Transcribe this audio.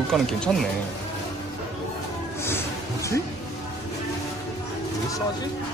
물가는 괜찮네. 뭐지? 왜 싸지?